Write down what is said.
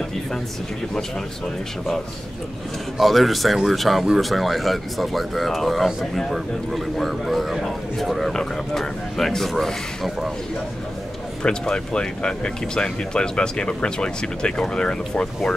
Defense, did you get much of an explanation about? Oh, they were just saying we were saying like hut and stuff like that, but I don't think we really weren't. But I mean, it's whatever. Okay, all right. Thanks. Just rush, no problem. Prince probably played, I keep saying he played his best game, but Prince really seemed to take over there in the fourth quarter.